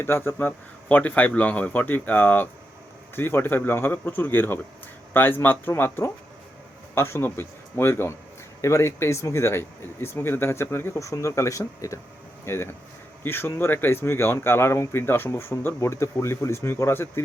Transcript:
এটা হচ্ছে আপনার 45 লং হবে, 43 45 লং হবে, প্রচুর গের হবে। প্রাইস মাত্র মাত্র 590, ময়ূর গাউন। এবার একটা স্মোকি দেখাই, স্মোকিটা দেখাচ্ছি আপনাদেরকে, খুব সুন্দর কালেকশন এটা। এই দেখেন কি সুন্দর একটা smoky gown, colour এবং প্রিন্টটা অসম্ভব সুন্দর। বডিতে ফুললি ফুল স্মোকি করা আছে।